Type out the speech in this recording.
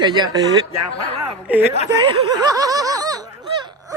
ใจเย็น อย่าพาล่าผม